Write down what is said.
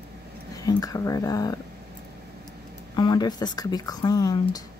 I didn't cover it up. I wonder if this could be cleaned.